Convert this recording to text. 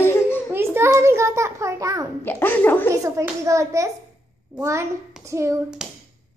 We still haven't got that part down. Yeah. No. Okay, so first you go like this. 1, 2.